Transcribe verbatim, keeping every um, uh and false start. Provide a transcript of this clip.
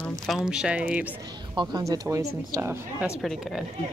Foam shapes, all kinds of toys and stuff. That's pretty good.